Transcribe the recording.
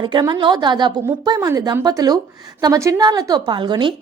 కార్యక్రమంలో దాదాపు 30 మంది దంపతులు తమ చిన్నారులతో పాల్గొని.